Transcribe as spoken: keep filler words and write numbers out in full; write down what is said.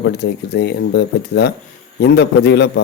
வைக்கிறது என்பதை பற்றி தான் இந்த பதிவில்.